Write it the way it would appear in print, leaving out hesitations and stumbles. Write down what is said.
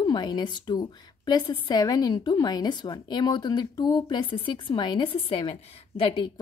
Minus 2 plus 7 into minus 1 ఏమవుతుంది? 2 plus 6 minus 7 that equal.